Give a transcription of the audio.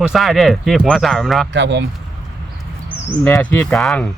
ผู้ชายเด้ขี่หัวสร้างเนาะ ครับผม แม่ขี่กลาง